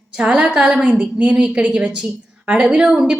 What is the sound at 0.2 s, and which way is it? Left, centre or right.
A woman's voice, centre.